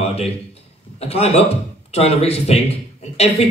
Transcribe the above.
What I do. I climb up, trying to reach the thing, and every